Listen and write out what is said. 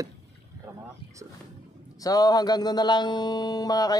So hanggang doon na lang mga.